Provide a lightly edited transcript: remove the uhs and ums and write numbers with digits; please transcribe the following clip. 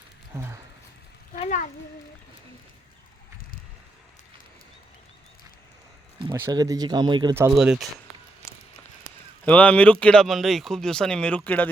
मशागतीची कामं इकडे चालू झालेत. हे बघा मिरुक किडा मंडळी, खूप दिवसांनी मिरुक किडा.